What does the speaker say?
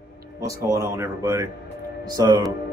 What's going on, everybody? So